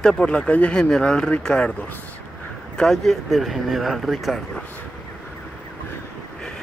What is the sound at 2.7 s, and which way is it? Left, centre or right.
Speech, centre.